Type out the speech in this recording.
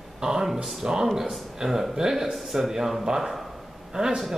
I'm the strongest and the biggest, said the young buck. I should go.